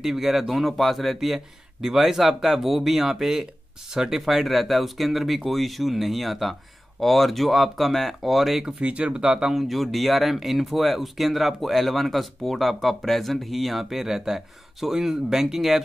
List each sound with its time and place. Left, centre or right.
0.0 s a man's voice: centre
8.6 s speech: right
9.7 s speech: centre